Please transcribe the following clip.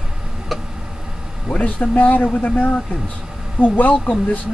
What is the matter with Americans who welcome this